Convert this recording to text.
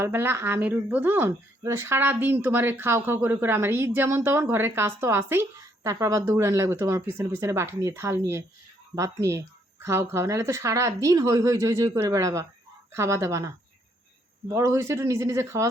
সকালবেলা আমের উদ্বোধন, এবার সারাদিন তোমার খাও খাও করে করে আমার ঈদ যেমন তেমন ঘরের কাজ তো আছেই, তারপর আবার দৌড়ান লাগবে তোমার পিছনে পিছনে বাটি নিয়ে, থাল নিয়ে, ভাত নিয়ে, খাও খাও, নাহলে তো সারাদিন হই হই জই জই করে বেড়াবা, খাওয়া দাবা না। বড় হয়েছে একটু নিজে নিজে খাওয়া।